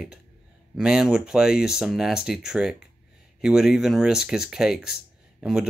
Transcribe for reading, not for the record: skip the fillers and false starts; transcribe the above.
Man would play you some nasty trick. He would even risk his cakes and would